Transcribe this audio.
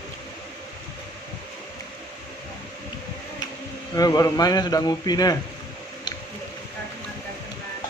Baru mainnya sedang ngopi nih.